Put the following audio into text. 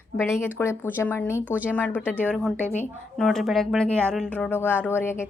ಬೆಳಿಗ್ಗೆ ಎದ್ಕೊಳ್ಳೆ ಪೂಜೆ ಮಾಡಿ, ಪೂಜೆ ಮಾಡಿಬಿಟ್ಟು ದೇವ್ರಿಗೆ ಹೊಂಟೇವಿ ನೋಡ್ರಿ. ಬೆಳಗ್ಗೆ ಬೆಳಗ್ಗೆ ಯಾರು ಇಲ್ಲಿ ರೋಡಾಗ, 6:30 ಆಗೈತಿ.